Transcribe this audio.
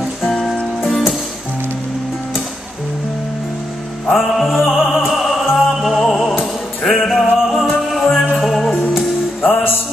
Amor, amor, que da hueco.